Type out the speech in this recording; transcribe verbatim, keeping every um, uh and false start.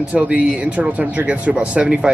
Until the internal temperature gets to about seventy-five.